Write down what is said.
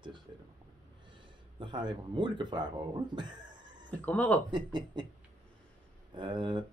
Het is helemaal goed. Dan gaan we even op een moeilijke vraag over. Kom maar op.